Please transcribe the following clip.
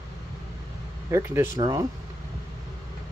Air conditioner on.